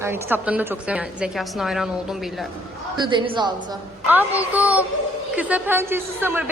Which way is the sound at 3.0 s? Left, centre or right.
Centre.